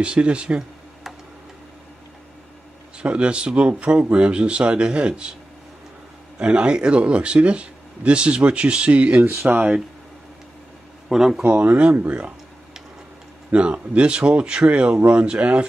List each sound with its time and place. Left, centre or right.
0.0 s speech: right
3.0 s speech: right
6.3 s speech: right
9.2 s speech: right
11.1 s speech: centre
11.4 s speech: right
13.5 s speech: right